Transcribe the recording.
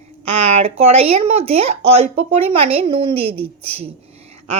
আর কড়াইয়ের মধ্যে অল্প পরিমাণে নুন দিয়ে দিচ্ছি।